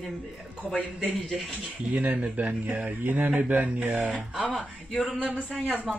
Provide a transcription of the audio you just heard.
Benim kobayım deneyecek. Yine mi ben ya? Yine mi ben ya? Ama yorumlarını sen yazman.